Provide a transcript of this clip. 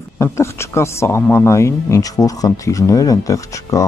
Այնտեղ չկա սահմանային ինչ-որ խնդիրներ, այնտեղ չկա։